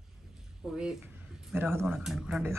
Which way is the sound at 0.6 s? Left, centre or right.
Centre.